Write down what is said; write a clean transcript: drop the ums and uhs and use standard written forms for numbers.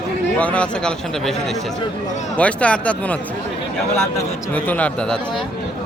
বকনা বাচ্চা কালেকশনটা বেশি দেখছি আজকে। বয়স তো 8 দাঁত মনে হচ্ছে, নতুন 8 দাঁত। আচ্ছা।